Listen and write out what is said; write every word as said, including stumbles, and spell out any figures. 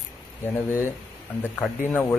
எனவே அந்த கடின.